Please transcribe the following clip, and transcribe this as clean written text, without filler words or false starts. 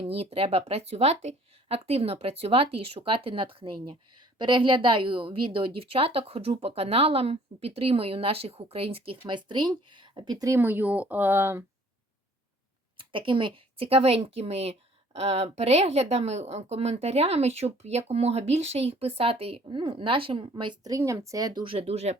Мені треба працювати, активно працювати і шукати натхнення. Переглядаю відео дівчаток, ходжу по каналам, підтримую наших українських майстринь, підтримую такими цікавенькими переглядами, коментарями, щоб якомога більше їх писати. Ну, нашим майстриням це дуже-дуже.